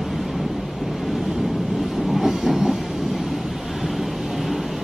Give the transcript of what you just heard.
(no speech)